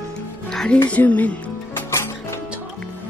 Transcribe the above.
How do you zoom in?